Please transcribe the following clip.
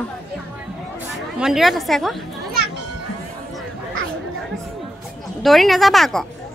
মন্দিৰত আছে আকৌ, দৌৰি নাযাবা আকৌ।